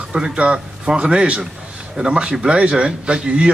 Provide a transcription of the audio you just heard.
Ben ik daarvan genezen. En dan mag je blij zijn dat je hier.